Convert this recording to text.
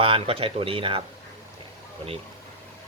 านก็ใช้ตัวนี้นะครับ ตัวนี้